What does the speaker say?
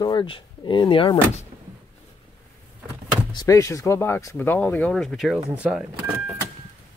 Storage in the armrest. Spacious glove box with all the owner's materials inside.